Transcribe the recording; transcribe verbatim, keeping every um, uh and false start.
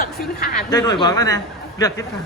สินค้า ได้หน่วยบอกแล้วนะ เลือกสินค้า